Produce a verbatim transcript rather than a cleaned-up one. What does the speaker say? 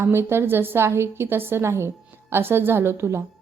आम्ही तर जसं आहे की तसं नाही असंच झालो तुला.